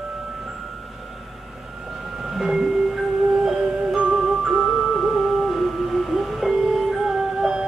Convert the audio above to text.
(no speech)